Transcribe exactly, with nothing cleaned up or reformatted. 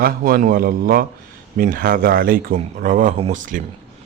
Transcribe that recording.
আহওয়ানু আলাল্লাহ মিন হাদা আলাইকুম। রাওয়াহু মুসলিম।